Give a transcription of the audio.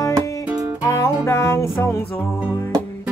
Áo đang xong rồi.